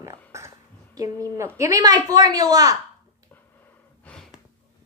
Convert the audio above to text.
Milk. Give me milk. Give me my formula!